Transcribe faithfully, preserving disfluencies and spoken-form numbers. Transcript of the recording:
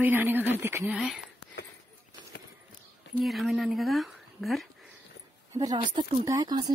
मेरी नानी का घर दिखने रहा है। ये रहा मेरी नानी का घर। यहाँ पर रास्ता टूटा है, कहाँ से।